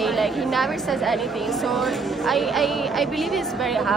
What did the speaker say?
Like he never says anything. So I believe he's very happy.